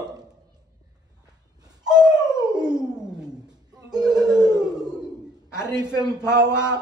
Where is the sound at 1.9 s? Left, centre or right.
Centre.